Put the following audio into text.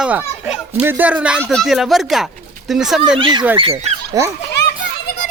मी धरून आणतो तिला बर का. तुम्ही समजायला भिजवायचं. हा?